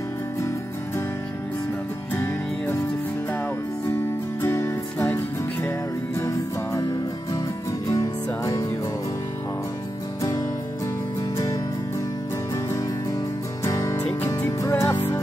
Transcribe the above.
Can you smell the beauty of the flowers? It's like you carry the Father inside your heart. Take a deep breath.